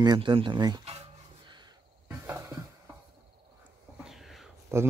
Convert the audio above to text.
Alimentando também. Tá.